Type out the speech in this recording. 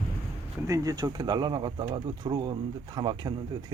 근데 이제 저렇게 날라나갔다가도 들어오는데 다 막혔는데 어떻게.